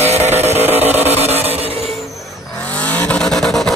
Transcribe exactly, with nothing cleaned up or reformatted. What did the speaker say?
(no speech)